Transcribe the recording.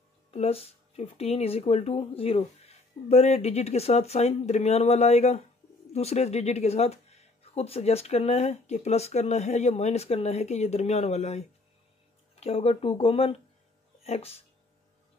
plus 15 is equal to 0। बड़े digit के साथ साइन दरमियान वाला आएगा, दूसरे डिजिट के साथ खुद सजेस्ट करना है कि प्लस करना है या माइनस करना है कि ये दरमियान वाला है। क्या होगा, 2 कॉमन x।